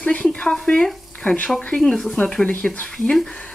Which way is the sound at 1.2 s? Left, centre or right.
Left.